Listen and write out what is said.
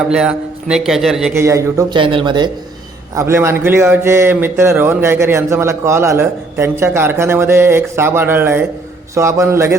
आपल्या snake catcher जे के या यूट्यूब चॅनलमध्ये. आपले मानकिवली गावचे मित्र रोहन गायकर यांचा मला कॉल आलं, त्यांच्या कारखान्यामध्ये एक साप आढळला आहे. सो आपण लगेच.